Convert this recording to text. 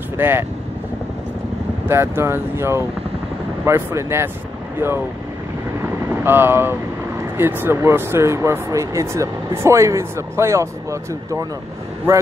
For that. That done, you know, right for the Nats, you know, into the World Series, right for into the, before even into the playoffs as well too, during the